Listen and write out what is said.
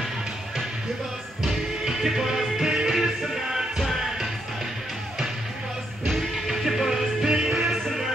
Give us peace in our times. Give us peace in our